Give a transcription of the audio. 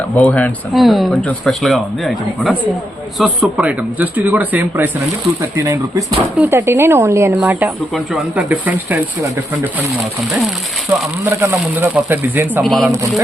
బౌ hands అన్నమాట. కొంచెం special గా ఉంది ఐటమ్ కూడా. So super item. Just ఇది కూడా సేమ్ ప్రైస్ అండి, ₹239. 239 ఓన్లీ అనమాట. సో కొంచెం అంతా డిఫరెంట్ స్టైల్స్, ఇలా different different models ఉంటాయి. సో అందరికన్నా ముందుగా కొత్త డిజైన్స్ అమ్మాలనుకుంటే.